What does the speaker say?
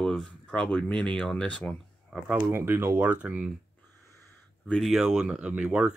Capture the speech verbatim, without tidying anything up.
Of probably many on this one. I probably won't do no working video of me working.